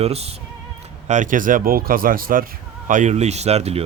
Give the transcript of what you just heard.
Herkese bol kazançlar, hayırlı işler diliyorum.